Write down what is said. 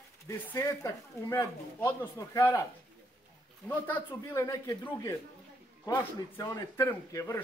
Desetak u Medbu, odnosno harač. No tad su bile neke druge košnice, one trmke, vrš.